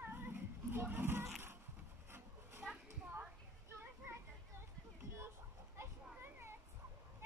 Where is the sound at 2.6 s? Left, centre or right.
Centre.